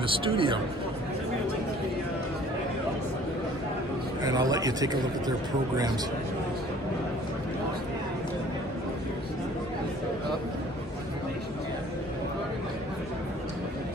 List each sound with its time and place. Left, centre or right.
0.0 s a man's voice: centre
4.2 s a man's voice: centre